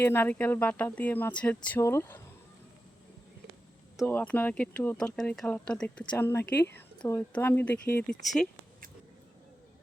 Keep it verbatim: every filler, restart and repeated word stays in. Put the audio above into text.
নারিকেল বাটা দিয়ে মাছের ঝোল। তো আপনারা কি একটু তরকারির কালারটা দেখতে চান নাকি? তো তো আমি দেখিয়ে দিচ্ছি।